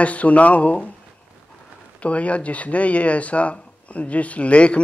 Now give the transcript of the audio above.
सुना हो तो भैया जिसने ये ऐसा, जिस लेख।